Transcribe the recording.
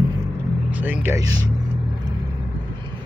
So yun guys.